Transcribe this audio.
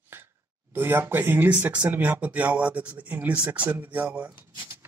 तो ये आपका इंग्लिश सेक्शन भी यहाँ पर दिया हुआ है, देख सकते हैं इंग्लिश सेक्शन भी दिया हुआ है।